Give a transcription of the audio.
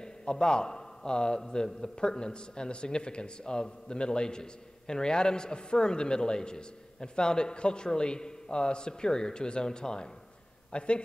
About the pertinence and the significance of the Middle Ages. Henry Adams affirmed the Middle Ages and found it culturally superior to his own time. I think